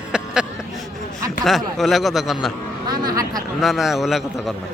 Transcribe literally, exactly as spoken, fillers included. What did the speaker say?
না, ওলা কথা কন না। না না, হাট থাকবো। না না, ওলা কথা কন না।